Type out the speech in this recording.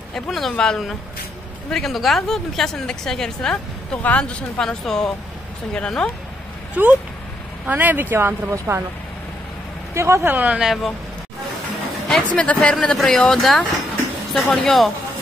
Πού να τον βάλουνε; Βρήκαν τον κάδο, τον πιάσανε δεξιά και αριστερά, το γάντζωσαν πάνω στον γερανό. Τσουπ! Ανέβηκε ο άνθρωπος πάνω. Και εγώ θέλω να ανέβω. Έτσι μεταφέρουν τα προϊόντα στο χωριό.